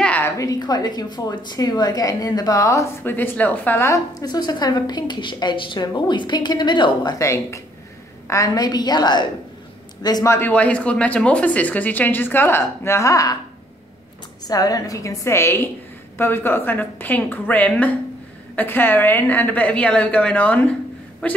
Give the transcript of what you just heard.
Yeah, really quite looking forward to getting in the bath with this little fella. There's also kind of a pinkish edge to him. Oh, he's pink in the middle, I think. And maybe yellow. This might be why he's called Metamorphosis, because he changes colour. Aha! So I don't know if you can see, but we've got a kind of pink rim occurring and a bit of yellow going on, which